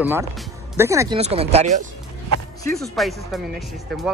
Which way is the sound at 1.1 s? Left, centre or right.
Right.